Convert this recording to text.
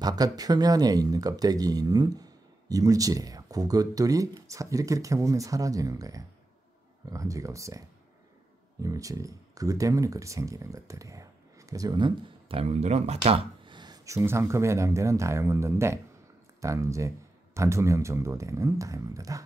바깥 표면에 있는 껍데기인 이물질이에요. 그것들이 이렇게 이렇게 보면 사라지는 거예요. 흔적이 없어요. 이물질이. 그것 때문에 그렇게 생기는 것들이에요. 그래서 이거는 다이아몬드는 맞다. 중상급에 해당되는 다이아몬드인데 일단 이제 반투명 정도 되는 다이아몬드다.